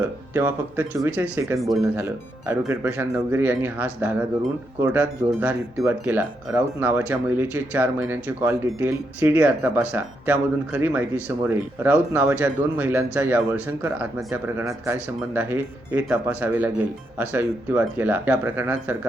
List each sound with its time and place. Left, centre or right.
0.3 s speech: centre